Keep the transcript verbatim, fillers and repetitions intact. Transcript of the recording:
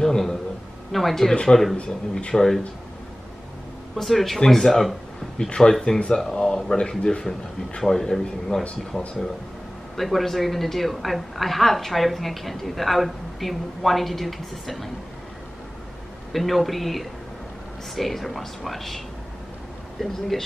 Don't know that though. No, I do. Have you tried everything? Have you tried What's there to try? things that are? You tried things that are radically different. Have you tried everything nice? You can't say that. Like, what is there even to do? I I have tried everything I can do that I would be wanting to do consistently. But nobody stays or wants to watch. It doesn't get.